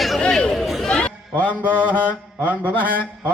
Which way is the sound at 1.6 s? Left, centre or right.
Right.